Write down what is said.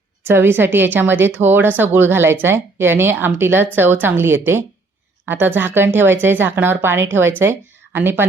चवीसाठी याच्यामध्ये थोडासा गूळ घालायचा आहे, याने आमटीला चव चांगली येते. आता झाकण ठेवायचं आहे, झाकणावर पाणी ठेवायचं आहे आणि